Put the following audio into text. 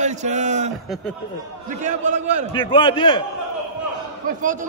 De quem é a bola agora? Bigode! Foi falta.